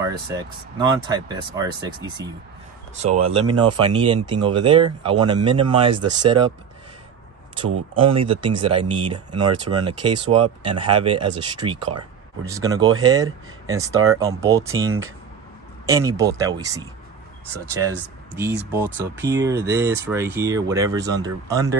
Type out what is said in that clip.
RSX, non-Type S RSX ECU. So let me know if I need anything over there. I want to minimize the setup to only the things that I need in order to run a Kswap and have it as a street car. We're just gonna go ahead and start unbolting any bolt that we see, such as these bolts up here, this right here, whatever's under.